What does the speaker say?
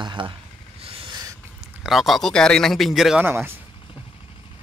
Rokokku keri neng pinggir kono, Mas.